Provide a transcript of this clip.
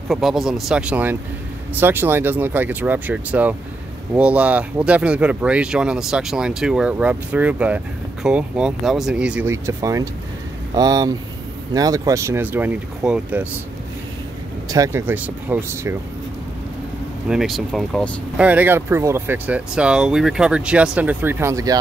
Put bubbles on the suction line. Suction line doesn't look like it's ruptured, so we'll definitely put a braze joint on the suction line too where it rubbed through, but cool. Well, that was an easy leak to find. Now the question is, do I need to quote this? I'm technically supposed to. Let me make some phone calls. All right, I got approval to fix it. So we recovered just under 3 pounds of gas.